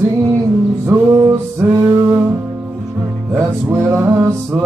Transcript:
Sings, oh Sarah, that's when I.